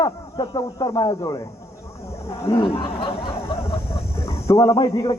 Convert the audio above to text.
त्याचं उत्तर माझ्याजवळ आहे. तुम्हाला माहिती इकडे.